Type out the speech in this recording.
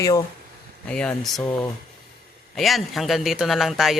Ayan, so ayan, hanggang dito na lang tayo.